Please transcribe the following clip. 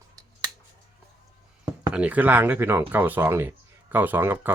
อันนี้คือล่างเด้อพี่น้อง92นี่92กับ